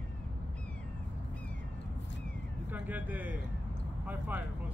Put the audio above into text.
You can get the high fire from.